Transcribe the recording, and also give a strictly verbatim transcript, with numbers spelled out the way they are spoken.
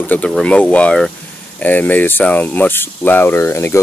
Hooked up the remote wire and made it sound much louder, and it goes.